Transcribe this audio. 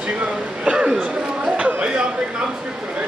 भाई आप एक नाम स्किप कर रहे।